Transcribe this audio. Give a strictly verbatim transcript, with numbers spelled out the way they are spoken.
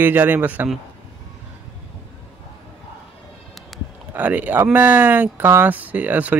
जा रहे हैं बस हम। अरे अब मैं कहाँ से, सॉरी।